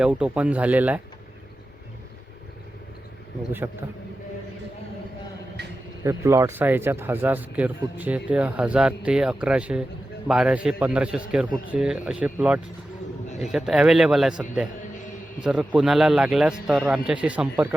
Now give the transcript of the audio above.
Layout open झालेला आहे, बघू शकता. हे प्लॉट्स आहे याच्यात 1000 स्क्वेअर फूटचे ते 1000 ते 1100, 1200, 1500 स्क्वेअर फूटचे असे प्लॉट्स याच्यात अवेलेबल आहे सध्या. जर कोणाला लागल्यास तर आमच्याशी संपर्क.